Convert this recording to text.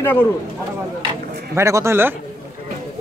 ভাইটা কত হলো?